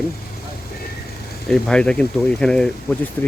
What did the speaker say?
এই ভাইটা কিন্তু এখানে 25-30।